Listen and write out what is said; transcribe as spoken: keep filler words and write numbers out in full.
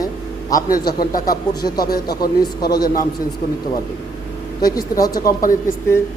আপনার যখন টাকা পরিশোধ হবে তখন নিজ খরচের নাম চেঞ্জ করে নিতে পারবেন। তো এই কিস্তিটা হচ্ছে কোম্পানির কিস্তি।